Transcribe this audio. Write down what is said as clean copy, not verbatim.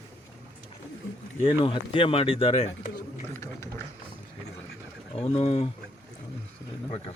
ಏನು ಹತ್ಯೆ ಮಾಡಿದ್ದಾರೆ, ಅವನು.